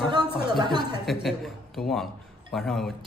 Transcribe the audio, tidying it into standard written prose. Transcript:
早上测了，晚上才出结果。都忘了，晚上我。